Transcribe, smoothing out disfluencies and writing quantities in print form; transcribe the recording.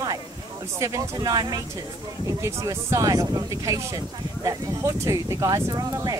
Height of 7 to 9 metres, it gives you a sign or indication that Pohutu, the geyser on the left,